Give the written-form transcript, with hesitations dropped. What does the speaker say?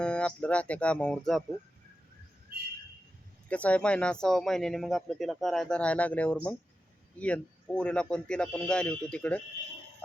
आपलं राहत्या कामावर जातो. कसं आहे, महिना सव्वा महिन्याने मग आपलं तिला करायला धरायला लागल्यावर मग येईल. पोरीला पण तिला पण घालवतो तिकडं.